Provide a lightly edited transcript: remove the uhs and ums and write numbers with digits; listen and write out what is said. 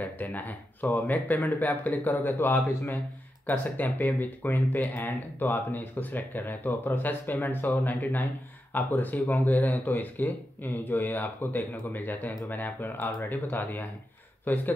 कर देना है। So make payment पे आप क्लिक करोगे तो आप इसमें कर सकते हैं पे with coin पे एंड, तो आपने इसको सिलेक्ट करना है। तो प्रोसेस पेमेंट 199 आपको रिसीव होंगे, तो इसकी जो ये आपको देखने को मिल जाते हैं जो मैंने आपको ऑलरेडी बता दिया है। तो इसके।